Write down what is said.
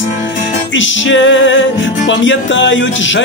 І ще пам'ятають.